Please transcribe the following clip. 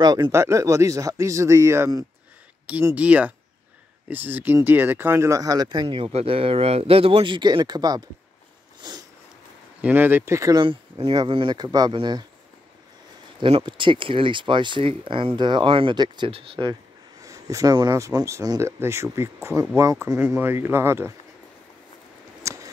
Sprouting back. Look, well, these are the guindilla. This is a guindilla. They're kind of like jalapeno, but they're the ones you get in a kebab. You know, they pickle them and you have them in a kebab, and they're not particularly spicy, and I'm addicted, so if no one else wants them, they shall be quite welcome in my larder.